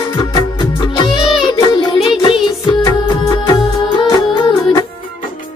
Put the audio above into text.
ᱮ ᱫᱩᱞᱟᱹᱲ ᱡᱤᱥᱩ᱾